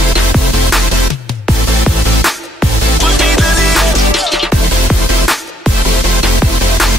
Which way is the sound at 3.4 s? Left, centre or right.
Centre.